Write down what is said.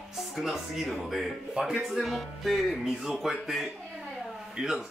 少なすぎるので、バケツでもって水をこうやって入れたんです。